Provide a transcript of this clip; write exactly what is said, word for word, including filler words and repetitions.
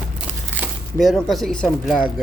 Meron kasi isang vlogger.